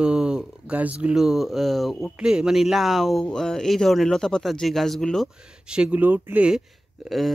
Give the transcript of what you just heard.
গাছগুলো উঠলে, মানে লাউ এই ধরনের লতাপাতার যে গাছগুলো, সেগুলো উঠলে।